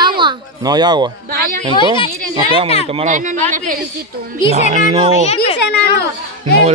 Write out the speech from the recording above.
Agua. No hay agua. Vaya. Entonces, nos quedamos sin tomar agua. No, no la felicito. Dice Nano, dice Nano. No.